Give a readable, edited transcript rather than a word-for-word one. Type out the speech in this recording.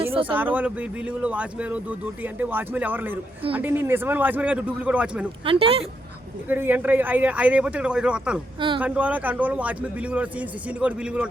నేను సార్ వాళ్ళు బిల్డింగ్లో వాచ్మెన్ డ్యూటీ అంటే వాచ్మెన్ ఎవరు లేరు. అంటే నేను నిజమైన వాచ్మెన్ కాదు, డూప్లికేట్ వాచ్మెన్. అంటే ఇక్కడ ఎంటర్ 5 అయిపోతే ఇక్కడ వస్తాను. Control watchman బిల్డింగ్లో సీన్ కూడా బిల్డింగ్లో.